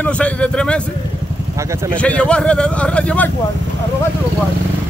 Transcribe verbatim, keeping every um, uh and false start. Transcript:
No sé, de tres meses. ¿A qué se Y se llevó a, a, a llevar cuarto, a robarse los cuartos.